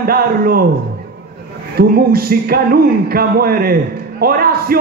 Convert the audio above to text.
Darlo. Tu música nunca muere. Horacio.